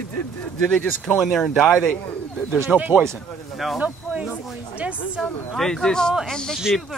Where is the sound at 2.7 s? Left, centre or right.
Centre.